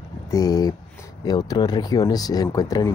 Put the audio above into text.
De otras regiones se encuentran.